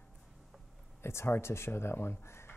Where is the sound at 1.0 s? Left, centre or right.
Left.